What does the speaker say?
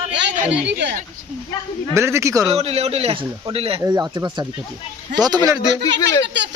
Belt দিয়ে কি করো? এই হাতে পাঁচ চারি কাটি। তত বেলেট দিয়ে।